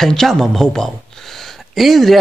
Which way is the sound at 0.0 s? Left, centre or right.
Centre.